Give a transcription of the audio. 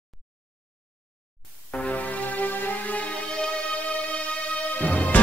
(no speech)